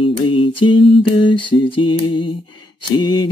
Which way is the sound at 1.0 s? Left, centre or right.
Centre.